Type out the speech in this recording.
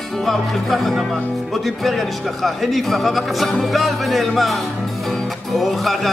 עוד חלקת אדמה, עוד אימפריה נשכחה, הניפה, חווה כבשה כמו גל ונעלמה. אור.